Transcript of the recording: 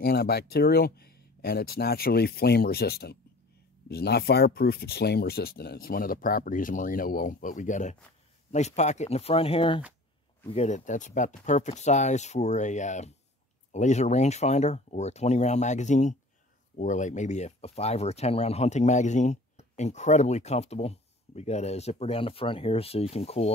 Antibacterial, and it's naturally flame resistant. It's not fireproof, it's flame resistant. It's one of the properties of merino wool. But we got a nice pocket in the front here. We got it. That's about the perfect size for a laser rangefinder or a 20-round magazine, or like maybe a 5 or a 10-round hunting magazine. Incredibly comfortable. We got a zipper down the front here so you can cool